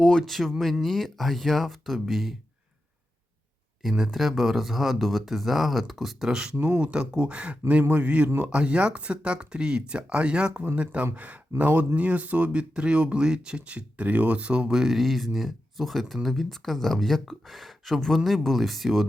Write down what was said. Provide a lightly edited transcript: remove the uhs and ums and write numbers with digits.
Очі в мені, а я в тобі. І не треба розгадувати загадку страшну, таку неймовірну. А як це так трійця? А як вони там на одній особі три обличчя чи три особи різні? Слухайте, ну він сказав, як, щоб вони були всі.